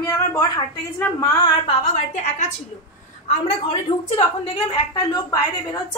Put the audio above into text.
আমি আমার বর হাঁটতে গেছিলাম, মা আর বাবা বাড়িতে একা ছিল। আমরা ঘরে ঢুকছি তখন দেখলাম একটা লোক বাইরে বেরোচ্ছে।